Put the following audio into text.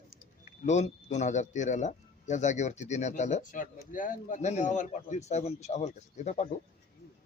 Loan 2013ला या जागेवरती देण्यात आलं. नाही, नाही, नाही. साहेबांपाशी अहवाल कसं तिथं पाठवू.